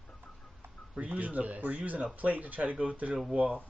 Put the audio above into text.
We're using a plate to try to go through the wall.